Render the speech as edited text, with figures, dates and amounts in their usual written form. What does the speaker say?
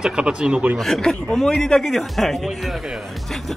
じゃ形に残ります。思い出だけではない。思い出だけではない。ちゃんと。